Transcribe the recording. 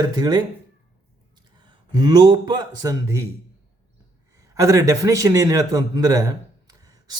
ವಿದ್ಯಾರ್ಥಿಗಳೇ, ಲೋಪ ಸಂಧಿ ಅದರ ಡೆಫಿನೇಷನ್ ಏನು ಹೇಳ್ತಂತಂದ್ರೆ,